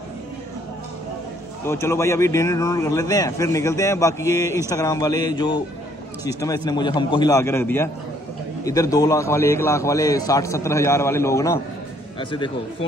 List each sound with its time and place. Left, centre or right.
1.7 s a man's voice: centre